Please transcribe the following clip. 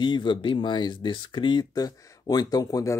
Bem mais descrita, ou então quando ela